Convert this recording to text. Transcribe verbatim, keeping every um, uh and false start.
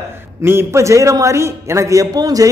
நீ இப்ப செய்யற மாதிரி எனக்கு எப்பவும்.